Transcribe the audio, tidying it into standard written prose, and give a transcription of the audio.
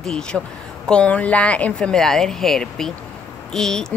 Dicho, con la enfermedad del herpes y